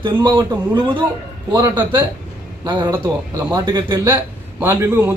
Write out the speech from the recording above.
தென் மாவட்டம் முழுவதும் போராட்டத்தை நாங்கள் நடத்துவோம். அதில் மாற்றுக்கருத்து இல்லை. மாண்புமிகு.